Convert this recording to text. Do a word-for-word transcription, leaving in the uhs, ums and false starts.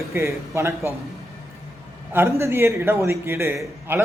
வணக்கம். அருந்ததியர் இடஒதுக்கீடு அள.